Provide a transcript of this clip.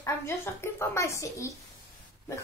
I'm just looking for my city.